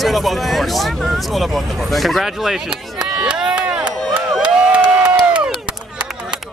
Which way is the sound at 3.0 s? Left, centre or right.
Centre.